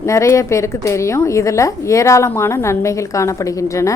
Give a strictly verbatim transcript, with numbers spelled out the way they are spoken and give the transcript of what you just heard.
நிறைய பேருக்கு தெரியும். இதில் ஏராளமான நன்மைகள் காணப்படுகின்றன.